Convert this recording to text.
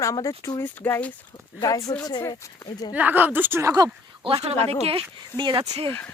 আমাদের tourist guide হচ্ছে এই যে রাঘব, দুষ্টু রাঘব, ও এখন আমাদেরকে নিয়ে যাচ্ছে।